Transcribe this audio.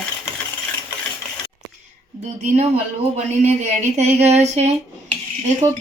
દૂધીનો હલવો બનીને રેડી થઈ ગયો છે. દેખો.